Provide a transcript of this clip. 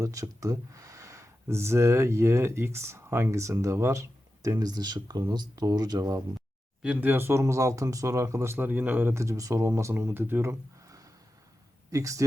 Çıktı. Z, Y, X hangisinde var? Denizli şıkkımız doğru cevabımız. Bir diğer sorumuz 6. soru arkadaşlar. Yine öğretici bir soru olmasını umut ediyorum. X,